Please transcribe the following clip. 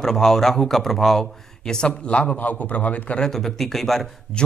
प्रभाव, राहु का प्रभाव, ये सब लाभ भाव को प्रभावित कर रहे हैं। तो व्यक्ति कई बार